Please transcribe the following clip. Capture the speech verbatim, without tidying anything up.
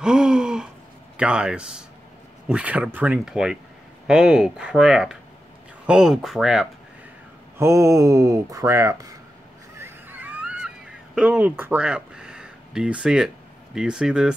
Oh, guys, we got a printing plate. Oh, crap. Oh, crap. Oh, crap. Oh, crap. Do you see it? Do you see this?